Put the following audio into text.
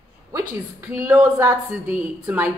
which is closer to my